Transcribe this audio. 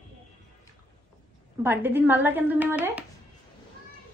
Birthday দিন মারলা কেন তুমি আমারে?